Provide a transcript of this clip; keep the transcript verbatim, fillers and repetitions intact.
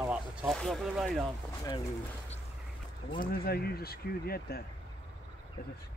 Up the top, look at the radar aerials. I wonder if they use a skewed head there. There's a